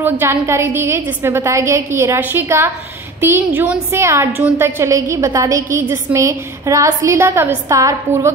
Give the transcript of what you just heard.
जानकारी दी गई, जिसमें बताया गया कि ये राशिका 3 जून से 8 जून तक चलेगी। बता दें कि जिसमें रासलीला का विस्तार पूर्वक।